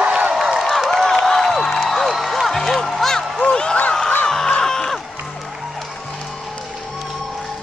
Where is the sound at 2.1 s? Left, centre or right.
Centre.